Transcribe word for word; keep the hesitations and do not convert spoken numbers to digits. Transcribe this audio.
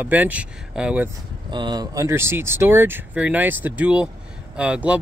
Bench uh, with uh, under seat storage. Very nice. The dual uh, glove.